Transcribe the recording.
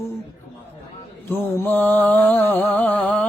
তোমার।